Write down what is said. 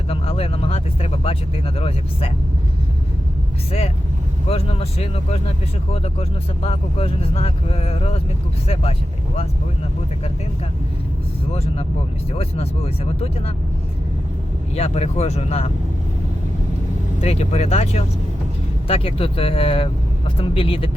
Але намагатись треба бачити на дорозі все. Все, кожну машину, кожного пішохода, кожну собаку, кожен знак, розмітку, все бачити. У вас повинна бути картинка зложена повністю. Ось у нас вулиця Ватутіна. Я переходжу на третю передачу. Так як тут автомобіль їде.